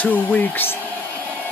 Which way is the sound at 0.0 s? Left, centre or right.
Left.